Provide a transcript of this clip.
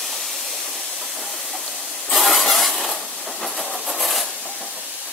(no speech)